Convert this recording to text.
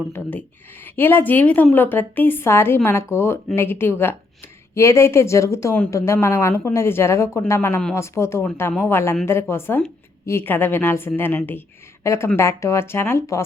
ఉంటుంది. ఇలా జీవితంలో ప్రతిసారి మనకు నెగిటివ్గా ఏదైతే జరుగుతూ ఉంటుందో, మనం అనుకున్నది జరగకుండా మనం మోసపోతూ ఉంటామో వాళ్ళందరి కోసం ఈ కథ వినాల్సిందేనండి. Welcome back to our channel.